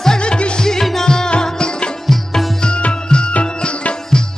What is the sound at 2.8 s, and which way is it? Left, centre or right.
Music, left.